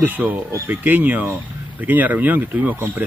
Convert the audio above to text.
O pequeña reunión que tuvimos con